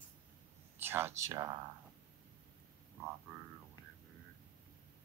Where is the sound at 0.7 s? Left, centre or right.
Centre.